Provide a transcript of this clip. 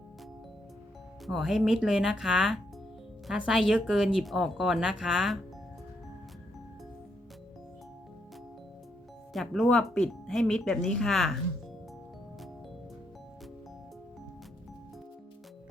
ห่อให้มิดเลยนะคะ ถ้าไส้เยอะเกินหยิบออกก่อนนะคะ จับรวบปิดให้มิดแบบนี้ค่ะ